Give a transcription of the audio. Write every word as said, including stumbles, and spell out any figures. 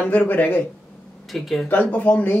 रुपए रह गए। ठीक है। कल परफॉर्म नहीं।